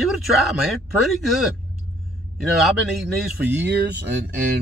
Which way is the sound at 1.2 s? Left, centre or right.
Centre.